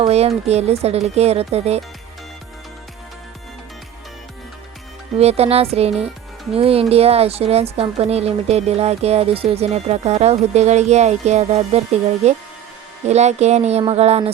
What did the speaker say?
ವಯೋಮಿತಿಯಲ್ಲಿ ಸಡಿಲಿಕೆ ಇರುತ್ತದೆ. ವೇತನ ಶ್ರೇಣಿ: New India Assurance Company Limited ಇಲಾಖೆಯ ಅಧಿಸೂಚನೆ ಪ್ರಕಾರ ಹುದ್ದೆಗಳಿಗೆ ಆಯ್ಕೆಯಾದ ಅಭ್ಯರ್ಥಿಗಳಿಗೆ ಇಲಾಖೆಯ ನಿಯಮಗಳ.